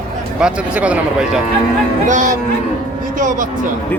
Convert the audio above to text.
বাচ্চা দিচ্ছে কত নম্বর ভাই এটা? এটা দ্বিতীয় বাচ্চা।